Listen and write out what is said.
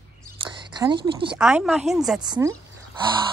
Kann ich mich nicht einmal hinsetzen? Oh.